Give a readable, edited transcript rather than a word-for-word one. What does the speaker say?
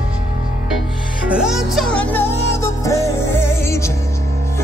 Let's turn another page.